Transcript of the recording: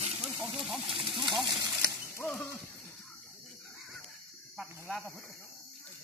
Bắt mùng la tao.